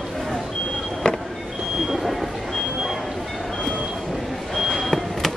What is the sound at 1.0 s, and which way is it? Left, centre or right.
Vehicle, left.